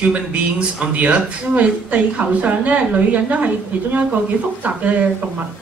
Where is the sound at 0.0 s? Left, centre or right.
Right.